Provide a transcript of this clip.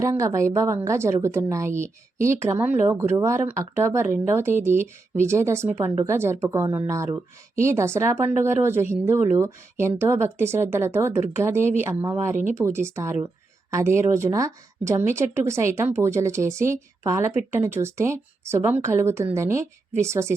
అంగరంగ వైభవంగా జరుగుతున్నాయి. ఈ క్రమంలో గురువారం అక్టోబర్ 2వ తేదీ విజయదశమి పండుగ జరుపుకోనున్నారు. ఈ దసరా పండుగ రోజు హిందువులు ఎంతో భక్తి శ్రద్ధలతో దుర్గాదేవి అమ్మవారిని పూజిస్తారు. అదే రోజున జమ్మి చెట్టుకు సైతం పూజలు చేసి పాలపిట్టను చూస్తే శుభం కలుగుతుందని విశ్వసిస్తారు.